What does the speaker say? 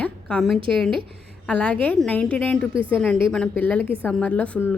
Comment చేయండి. అలాగే 99 రూపీసేనండి. మనం పిల్లలకి సమ్మర్లో ఫుల్.